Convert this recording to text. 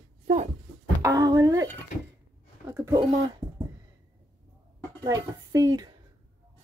So, oh, and look, I could put all my like seed.